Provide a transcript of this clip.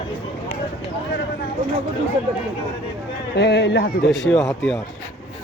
দেশীয় হাতিয়ার।